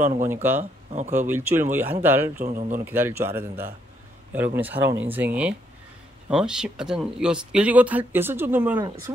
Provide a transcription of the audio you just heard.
하는 거니까 그 일주일 뭐 한 달 좀 정도는 기다릴 줄 알아야 된다. 여러분이 살아온 인생이 하여튼 이거 6살 정도면은.